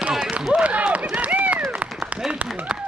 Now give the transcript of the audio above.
Thank you.